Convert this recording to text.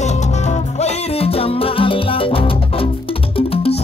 O yiri jamma Allah.